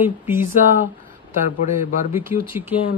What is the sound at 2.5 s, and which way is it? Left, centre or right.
Speech, centre.